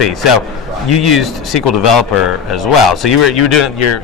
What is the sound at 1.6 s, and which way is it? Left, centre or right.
Speech, left.